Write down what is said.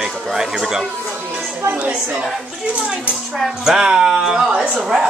Makeup, all right? Here we go. Val! Oh, it's a wrap.